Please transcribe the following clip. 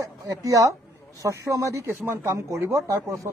এতিয়া হ্ৰস্বম্যাদী কিছুমান কাম কৰিব, তাৰ পাছত।